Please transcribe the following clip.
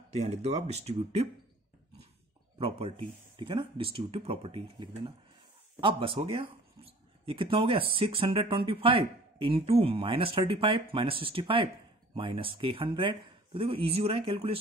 तो यहाँ लिख दो आप डिस्ट्रीब्यूटिव प्रॉपर्टी, ठीक है ना, डिस्ट्रीब्यूटिव प्रॉपर्टी लिख देना। अब बस हो गया, ये कितना हो गया 625 into -35 minus 65 minus के 100। तो देखो इजी हो रहा है कैलकुलेशन।